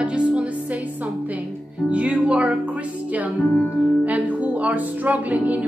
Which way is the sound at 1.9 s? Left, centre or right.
Centre.